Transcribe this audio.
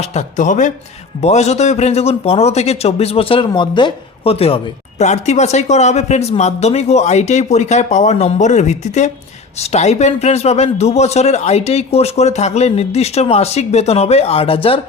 থাকতে হবে। বয়স হতে হবে ফ্রেন্ডস দেখুন 15 থেকে 24 বছরের মধ্যে হতে হবে। প্রার্থী বাছাই করা হবে ফ্রেন্ডস মাধ্যমিক ও আইটিআই পরীক্ষায় পাওয়া নম্বরের ভিত্তিতে। স্টাইপেন্ড ফ্রেন্ডস পাবেন 2 বছরের আইটিআই কোর্স করে থাকলে নির্দিষ্ট মাসিক বেতন হবে 8,000।